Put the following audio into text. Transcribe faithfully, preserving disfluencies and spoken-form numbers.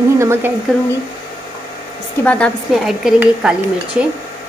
ही नमक ऐड करूँगी। इसके बाद आप इसमें ऐड करेंगे काली मिर्चें।